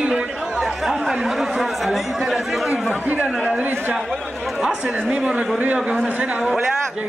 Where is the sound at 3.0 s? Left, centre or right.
Right.